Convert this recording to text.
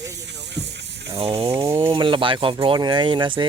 โอ้มันระบายความร้อนไงนะเซ